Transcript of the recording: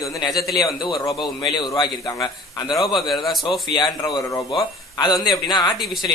இது வந்து நிஜத்திலேயே வந்து ஒரு ரோபோ உண்மையிலேயே உருவாக்கியிருக்காங்க. அந்த ரோபோ பேர் தான் சோஃபியான்ற ஒரு ரோபோ. அது வந்து எப்படின்னா ஆர்டிபிஷியல்.